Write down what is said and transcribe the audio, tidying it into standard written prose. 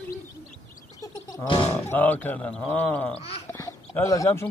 ها، فرار کردن، ها. یالا جمعشون.